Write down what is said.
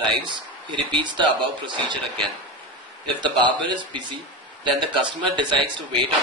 Arrives, he repeats the above procedure again. If the barber is busy, then the customer decides to wait on.